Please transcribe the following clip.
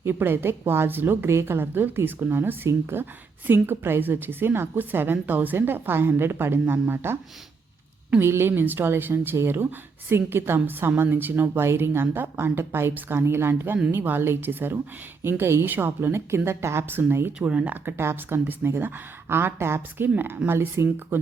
ఇప్పుడైతే క్వార్జ్లో గ్రే కలర్ది తీసుకున్నాను. సింక్ ప్రైస్ వచ్చేసి నాకు 7500 పడింది అనమాట. వీళ్ళేం ఇన్స్టాలేషన్ చేయరు. సింక్కి సంబంధించిన వైరింగ్ అంతా, అంటే పైప్స్ కానీ ఇలాంటివి అన్నీ వాళ్ళే ఇచ్చేసారు. ఇంకా ఈ షాప్లోనే కింద ట్యాప్స్ ఉన్నాయి చూడండి, అక్కడ ట్యాప్స్ కనిపిస్తున్నాయి కదా, ఆ ట్యాప్స్కి మళ్ళీ సింక్.